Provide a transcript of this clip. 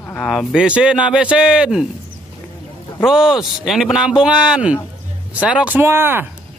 Habisin, habisin. Terus yang di penampungan, serok semua.